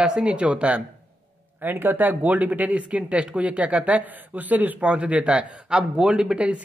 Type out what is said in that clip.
से नीचे होता है। एंड क्या होता है, gold beater skin test को ये क्या करता है, उससे रिस्पॉन्स देता है। अब गोल्ड बीटर।